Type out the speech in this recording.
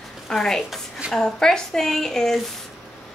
Alright, first thing is